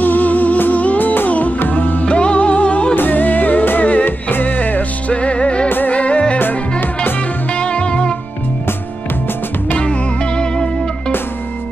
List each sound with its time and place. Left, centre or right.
0.0 s music: left
2.0 s music: left
3.0 s music: left
7.5 s music: left
9.8 s music: centre